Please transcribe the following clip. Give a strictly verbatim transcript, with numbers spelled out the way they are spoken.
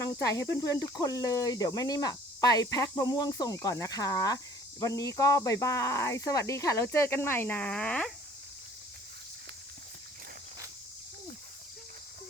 ลังใจให้เพื่อนๆทุกคนเลย เดี๋ยวแม่นิ่มอะไปแพ็คมะม่วงส่งก่อนนะคะ วันนี้ก็ bye bye สวัสดีค่ะ แล้วเจอกันใหม่นะ